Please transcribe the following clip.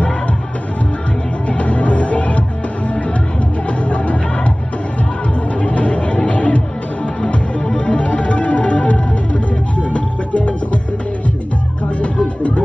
Protection for gangs of the nations, causing grief and.